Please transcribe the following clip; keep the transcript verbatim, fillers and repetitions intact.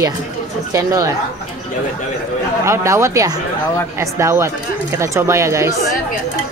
Ya, es cendol ya. Dawet, dawet, dawet. Oh, dawet ya? Dawet. Es dawet. Kita coba ya guys.